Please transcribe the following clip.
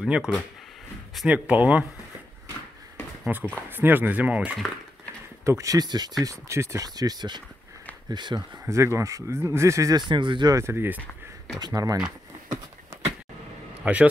Некуда. Снег полно. Вон сколько. Снежная зима очень. Только чистишь, чистишь, чистишь. И все. Здесь, главное, здесь везде снегозадержатель есть. Так что нормально. А сейчас